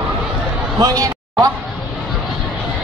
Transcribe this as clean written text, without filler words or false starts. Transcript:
10.000.